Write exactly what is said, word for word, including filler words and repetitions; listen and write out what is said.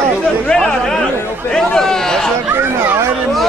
Բաժակենը, այրի։